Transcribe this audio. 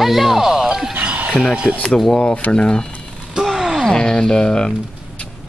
I'm gonna connect it to the wall for now. And